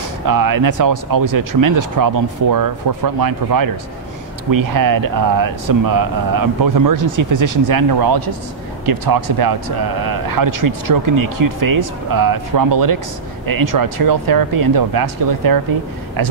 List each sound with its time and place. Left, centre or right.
0.3 s speech: right